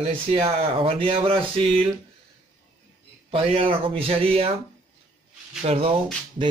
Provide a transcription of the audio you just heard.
Iglesia Avenida Brasil para ir a la comisaría, perdón, de